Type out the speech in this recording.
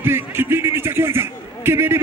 Kipindi ni cha kwanza. Kipindi.